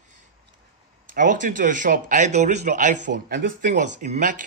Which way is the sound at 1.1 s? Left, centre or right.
Right.